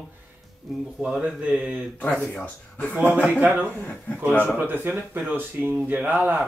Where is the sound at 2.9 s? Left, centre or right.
Right.